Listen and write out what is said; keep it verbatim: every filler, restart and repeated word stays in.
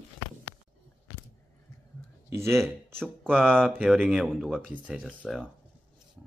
이제 축과 베어링의 온도가 비슷해졌어요.